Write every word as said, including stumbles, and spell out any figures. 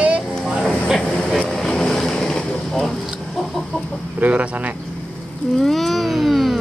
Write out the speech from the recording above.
Priwe rasane? Hmm.